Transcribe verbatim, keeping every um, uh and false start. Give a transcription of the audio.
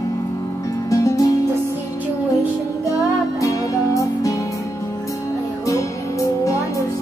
The situation got out of hand. I hope you understand.